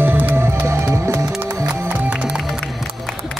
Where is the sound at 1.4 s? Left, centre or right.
Right.